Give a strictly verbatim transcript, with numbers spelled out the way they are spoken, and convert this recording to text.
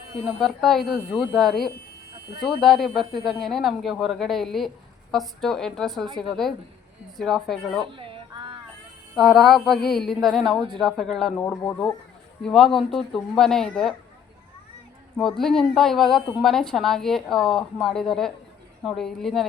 ಇನ್ನು ಬರ್ತಾ ಇದು ಝೂ ದಾರಿ. ಝೂ ದಾರಿ ಬರ್ತಿದ್ದಂಗೆ ನಮಗೆ ಹೊರಗಡೆ ಇಲ್ಲಿ ಫಸ್ಟು ಎಂಟ್ರೆನ್ಸಲ್ಲಿ ಸಿಗೋದೇ ಜಿರಾಫೆಗಳು. ಆರಾಮಾಗಿ ಇಲ್ಲಿಂದನೇ ನಾವು ಜಿರಾಫೆಗಳನ್ನ ನೋಡ್ಬೋದು. ಇವಾಗಂತೂ ತುಂಬಾ ಇದೆ, ಮೊದಲಿಗಿಂತ ಇವಾಗ ತುಂಬಾ ಚೆನ್ನಾಗಿ ಮಾಡಿದ್ದಾರೆ ನೋಡಿ ಇಲ್ಲಿಂದ.